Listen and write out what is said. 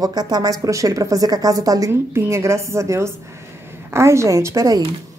Vou catar mais crochê ali pra fazer, que a casa tá limpinha, graças a Deus. Ai, gente, peraí.